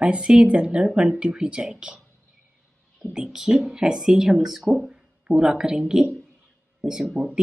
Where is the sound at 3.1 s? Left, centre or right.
Centre.